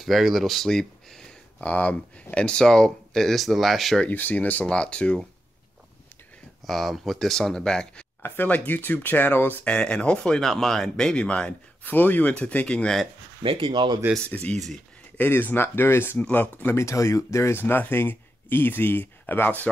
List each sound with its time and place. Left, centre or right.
0.0 s speech: centre
1.6 s speech: left; by 4.0 s centre
4.0 s speech: left
6.6 s speech: centre
8.2 s speech: left
9.7 s speech: centre
14.2 s speech: centre
16.7 s speech: left